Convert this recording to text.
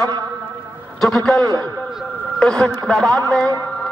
जो कि कल इस मैदान में।